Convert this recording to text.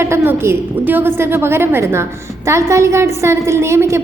ചട്ടം നോക്കി ഉദ്യോഗസ്ഥർക്ക് പകരം വരുന്ന താൽക്കാലികാടിസ്ഥാനത്തിൽ.